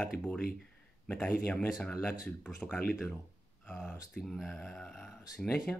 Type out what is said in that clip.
Κάτι μπορεί με τα ίδια μέσα να αλλάξει προς το καλύτερο στην συνέχεια.